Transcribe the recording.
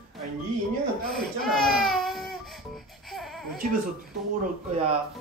아니, 네 인형은 따로 있잖아. 집에서 또 울을 거야.